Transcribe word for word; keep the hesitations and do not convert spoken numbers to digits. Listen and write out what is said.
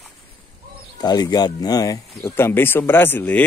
Tá ligado, não é? Eu também sou brasileiro.